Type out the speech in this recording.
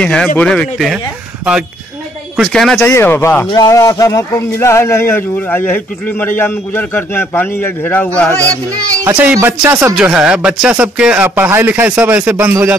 हैं, बूढ़े व्यक्ति हैं। कुछ कहना चाहिएगा बाबा? सब हमको मिला है नहीं हजूर, यही टुटली मरैया में गुजर करते हैं, पानी ये घेरा हुआ है घर में। अच्छा, ये बच्चा सब जो है, बच्चा सबके पढ़ाई लिखाई सब ऐसे बंद हो जाता।